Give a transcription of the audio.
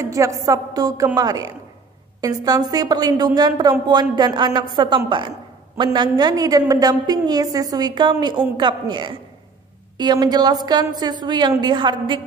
Sejak Sabtu kemarin, instansi perlindungan perempuan dan anak setempat menangani dan mendampingi siswi kami, ungkapnya. Ia menjelaskan siswi yang dihardik.